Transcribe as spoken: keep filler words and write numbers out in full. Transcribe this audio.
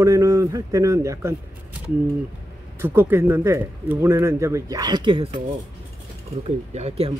이번에는 할 때는 약간 음, 두껍게 했는데 이번에는 이제 뭐 얇게 해서 그렇게 얇게 한번.